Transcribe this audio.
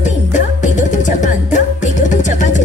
3 धा 1 2 3 4 5 धा 1 2 3 4 5.